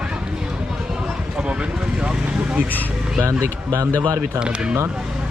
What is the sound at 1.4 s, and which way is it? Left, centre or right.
Vehicle, right.